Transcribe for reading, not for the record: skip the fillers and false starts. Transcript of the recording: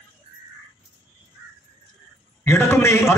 Edakkunni.